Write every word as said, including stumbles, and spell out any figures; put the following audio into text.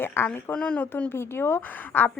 আমি কোনো নতুন ভিডিও আপলোড।